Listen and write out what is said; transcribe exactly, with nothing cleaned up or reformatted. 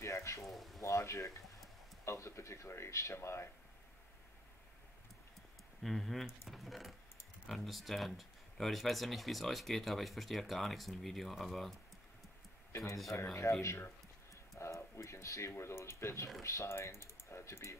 The actual logic of the particular H D M I. Mhm. Understand. Leute, ich weiß ja nicht, wie es euch geht, aber ich verstehe halt gar nichts in dem Video, aber kann sich ja mal ergeben. Uh, we can see where those bits were signed uh, to be.